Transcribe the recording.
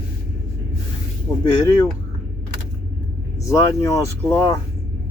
Обігрів заднього скла.